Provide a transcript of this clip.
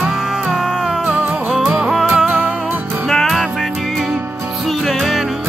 なぜにすれぬ。